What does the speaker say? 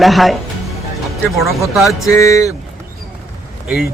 হয়। সবচেয়ে বড় কথা হচ্ছে এই।